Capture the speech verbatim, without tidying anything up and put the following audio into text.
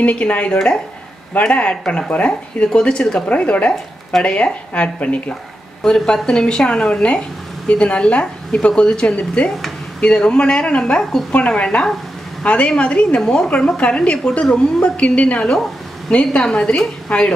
இன்றைக்கி நான் இதோட வடை ஆட் பண்ண போகிறேன். இது கொதிச்சதுக்கப்புறம் இதோட வடையை ஆட் பண்ணிக்கலாம். ஒரு பத்து நிமிஷம் ஆன உடனே இது நல்லா இப்போ கொதிச்சு வந்துடுது. இதை ரொம்ப நேரம் நம்ம குக் பண்ண வேண்டாம். அதே மாதிரி இந்த மோர் குழம்பு கரண்டியை போட்டு ரொம்ப கிண்டினாலும் நீத்தா மாதிரி ஆகிடும்.